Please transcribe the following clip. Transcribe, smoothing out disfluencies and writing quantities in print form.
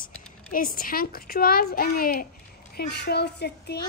Is tank drive and it controls the thing.